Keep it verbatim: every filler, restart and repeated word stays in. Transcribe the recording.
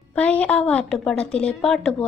പഴയ അവാർഡ് പടത്തിലെ പാട്ട്.